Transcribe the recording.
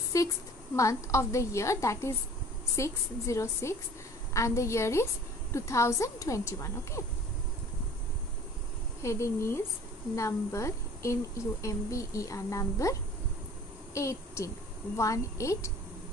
Sixth month of the year, that is 606, and the year is 2021. Okay. Heading is number NUMBER, number 18, 1 8.